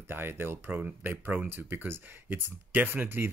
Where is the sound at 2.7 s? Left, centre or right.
Right.